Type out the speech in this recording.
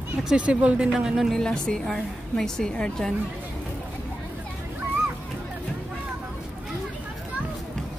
Accessible din ng ano nila, CR. May CR dyan.